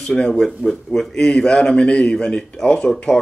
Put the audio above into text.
Incident with Eve, Adam and Eve, and he also talked.